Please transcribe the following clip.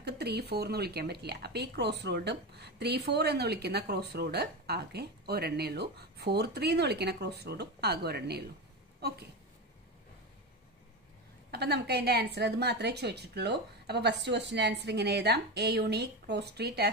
3 4 എന്ന് വിളിക്കാൻ പറ്റില്ല. അപ്പോൾ ഈ ക്രോസ് റോഡും 3 4 എന്ന് വിളിക്കുന്ന ക്രോസ് റോഡ് ആകെ ഒരെണ്ണേ ഉള്ളൂ. 4 3 എന്ന് വിളിക്കുന്ന ക്രോസ് റോഡും ആകെ ഒരെണ്ണേ ഉള്ളൂ. ഓക്കെ, അപ്പം നമുക്ക് അതിന്റെ ആൻസർ അത് മാത്രമേ ചോദിച്ചിട്ടുള്ളൂ. അപ്പോൾ first question answer ഇങ്ങനെ എഴുതാം. A unique cross street.